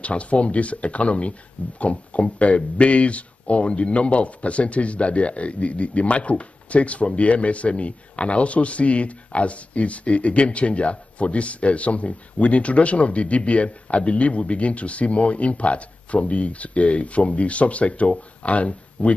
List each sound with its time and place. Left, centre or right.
0.0 s speech: left